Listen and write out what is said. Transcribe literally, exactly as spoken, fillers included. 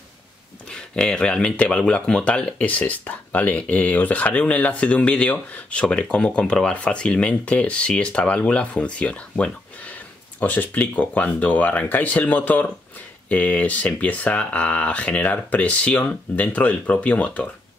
Eh, realmente válvula como tal es esta, ¿vale? Eh, os dejaré un enlace de un vídeo sobre cómo comprobar fácilmente si esta válvula funciona. Bueno, os explico. Cuando arrancáis el motor, eh, se empieza a generar presión dentro del propio motor.